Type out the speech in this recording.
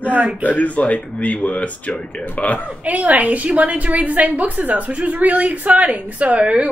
Like, That is like the worst joke ever. Anyway, she wanted to read the same books as us, which was really exciting. So